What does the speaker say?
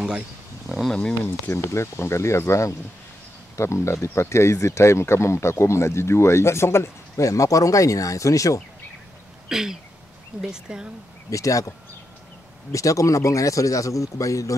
Rongai. Naona mimi nikiendelea kuangalia zangu hata mnanipatia hizi time kama mtakuwa mnajijua hivi. Songa we, Makwarongai ni nani? So ni show. Best yangu. Best yako. Best yako mnabonga naye stories za kubai.